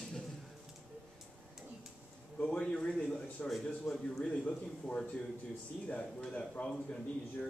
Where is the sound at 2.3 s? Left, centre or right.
Left; by 4.0 s centre.